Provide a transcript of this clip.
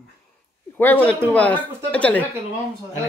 Juego de tubas. Échale. Que lo vamos a dejar.